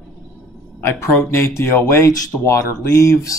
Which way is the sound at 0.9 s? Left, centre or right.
Left.